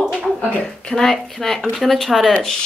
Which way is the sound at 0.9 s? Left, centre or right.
Centre.